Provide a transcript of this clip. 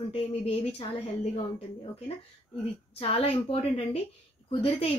ఉంటే మీ బేబీ చాలా హెల్తీగా ఉంటుంది. ఓకేనా? ఇది చాలా ఇంపార్టెంట్ అండి. కుదిరితే.